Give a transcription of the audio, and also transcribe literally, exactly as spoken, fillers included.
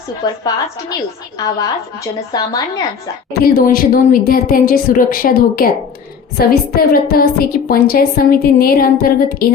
Superfast news, आवाज जनसामान्यांचा. येथील दोनशे दोन विद्यार्थ्यांची सुरक्षा धोक्यात. सविस्तर वृत्त असे की, पंचायत समिती नेर अंतर्गत.